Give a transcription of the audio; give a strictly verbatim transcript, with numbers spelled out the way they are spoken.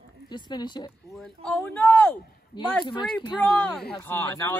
Just finish it. One. Oh no! My You ate too much three candy. You need to prongs! Ah, have some real now.